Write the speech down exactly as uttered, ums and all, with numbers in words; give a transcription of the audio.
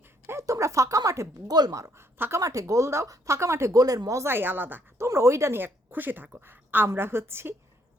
হ্যাঁ, তোমরা ফাঁকা মাঠে গোল মারো, ফাঁকা মাঠে গোল দাও, ফাঁকা মাঠে গোলের মজাই আলাদা, তোমরা ওইটা নিয়ে খুশি থাকো। আমরা হচ্ছি।